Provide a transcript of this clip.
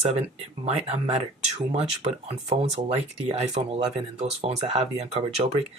7, it might not matter too much, but on phones like the iPhone 11 and those phones that have the Unc0ver jailbreak,